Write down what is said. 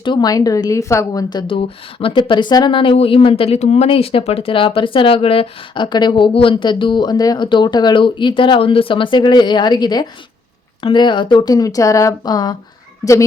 Mind relief ಆಗುವಂಥದ್ದು. ಮತ್ತು ಪರಿಸರನ ನೀವು ಈ ಮಂತಲ್ಲಿ ತುಂಬಾ ಇಷ್ಟಪಡ್ತೀರಾ. ಪರಿಸರಗಳ ಕಡೆ ಹೋಗುವಂಥದ್ದು, ಅಂದರೆ ತೋಟಗಳು, ಈ ಥರ ಒಂದು ಸಮಸ್ಯೆಗಳು ಯಾರಿಗಿದೆ ಅಂದರೆ ತೋಟಿನ ವಿಚಾರ, ಜಮೀನು.